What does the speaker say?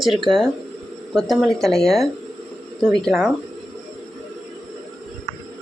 வச்சுருக்க கொத்தமல்லி தலையை தூவிக்கலாம்.